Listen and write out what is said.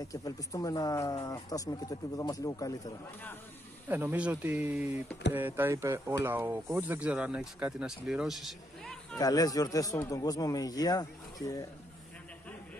Και ευελπιστούμε να φτάσουμε και το επίπεδο μας λίγο καλύτερα. Νομίζω ότι τα είπε όλα ο coach. Δεν ξέρω αν έχεις κάτι να συμπληρώσεις. Καλές γιορτές σε όλο τον κόσμο με υγεία και.